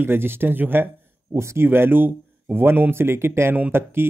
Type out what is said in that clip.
Resistance जो है उसकी वैल्यू 1 ओम से लेके 10 ओम तक की।